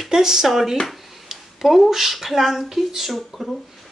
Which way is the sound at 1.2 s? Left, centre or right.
Centre.